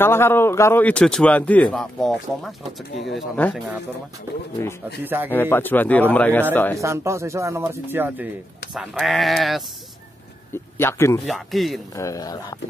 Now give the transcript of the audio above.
Kalah karo Ijo Juandi ya? Ora apa-apa, Mas, rezeki iki wis ana sing ngatur, Mas. Wih. Dadi saiki Ini Pak Juandi lho mrenges tok ya. Pisan tok, sesuk nomor 1 ade. Sunrise. Yakin? Yakin.